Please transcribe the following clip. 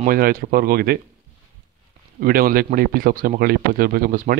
950 ರೂಪಾಯಿವರೆಗೂ ಹೋಗಿದೆ. ವಿಡಿಯೋ ಒಂದು ಲೈಕ್ ಮಾಡಿ, ಪ್ಲೀಸ್ ಸಬ್ಸ್ಕ್ರೈಬ್ ಮಾಡಿ, 20 ಬೇಕು ಪ್ರೆಸ್ ಮಾಡಿ.